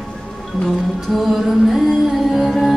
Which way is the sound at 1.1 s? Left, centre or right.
Centre.